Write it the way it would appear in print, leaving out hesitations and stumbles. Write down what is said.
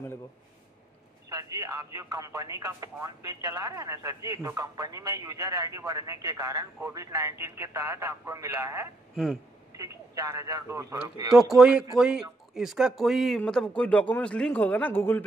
मेरे को? सर जी, आप जो कंपनी का फोन पे चला रहे हैं ना सर जी, तो कंपनी में यूजर आईडी बढ़ने के कारण कोविड-19 के तहत आपको मिला है। ठीक है, 4200 रुपये। तो कोई इसका कोई मतलब कोई डॉक्यूमेंट्स लिंक होगा ना गूगल।